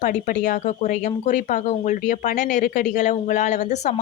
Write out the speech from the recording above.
படிப்படியாக குறையும். குறிப்பாக உங்களுடைய பண நெருக்கடிகளை உங்களால் வந்து